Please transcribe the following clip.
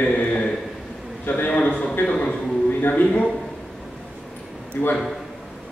Ya teníamos los objetos con su dinamismo. Y bueno.